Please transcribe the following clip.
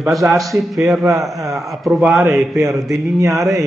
Basarsi per approvare e per delineare.